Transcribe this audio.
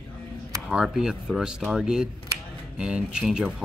A Harpy, a Thrust Target, and Change of